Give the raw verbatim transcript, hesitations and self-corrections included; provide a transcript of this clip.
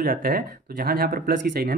हो जाता है। तो जहाँ जहाँ पर प्लस की साइन है।